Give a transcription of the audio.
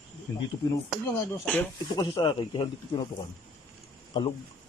Hindi ito Ito nga doon sa Kaya ito kasi sa akin, kaya hindi ito pinutukan. Kalog.